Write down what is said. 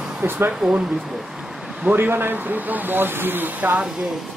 It's my own business. More even, I am free from boss giri, targets.